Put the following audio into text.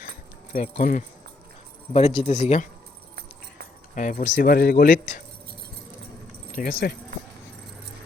তো এখন বাড়ির যেতেছি গা, পড়ছি বাড়ির গলিত, ঠিক আছে।